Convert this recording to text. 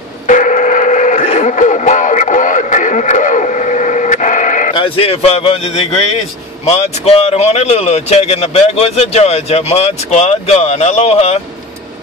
Info, Mod Squad, 10-4. I see it 500 degrees. Mod Squad Honolulu, checking the backwoods of Georgia. Mod Squad gone. Aloha.